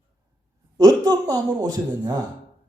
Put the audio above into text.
어떤 마음으로 오셨느냐?